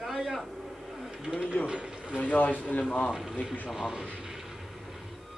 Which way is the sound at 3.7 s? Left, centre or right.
Centre.